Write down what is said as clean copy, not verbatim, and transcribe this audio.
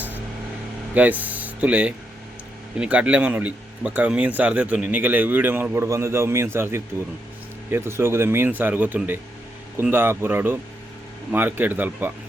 Guys ತುಲೆ ಇನಿ ಕಡಲೆ ಮನೊಲಿ ಬೊಕ್ಕ ಮೀನು ಸಾರು ದೆತ್ತೊನಿ. ನಿಗಲೆ ವೀಡಿಯೋ ಮಲ್ಪೊಡು ಬಂದದ ಮೀನು ಸಾರು ತಿರ್ತು. ಏತು ಸೋಗುದ ಮೀನು ಸಾರು ಗೊತ್ತುಂಡೆ. ಕುಂದಾಪುರಡು ಮಾರ್ಕೆಟ್ ದಲ್ಪ.